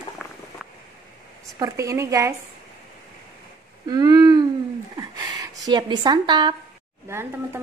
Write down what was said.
Seperti ini guys. Siap disantap. Dan teman-teman.